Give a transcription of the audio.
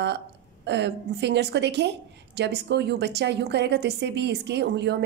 Fingers को देखें, जब इसको यूँ बच्चा यूँ करेगा तो इससे भी इसकी उंगलियों में।